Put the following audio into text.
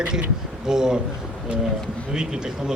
Бо новітні технології.